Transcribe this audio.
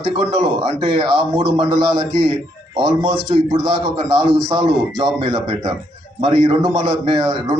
పత్తికొండలో అంటే ఆ 3 మండలాలకి ఆల్మోస్ట్ ఇప్పుడు దాకా ఒక 4 సార్లు జాబ్ మేళా పెట్టారు. మరి ఈ రెండు.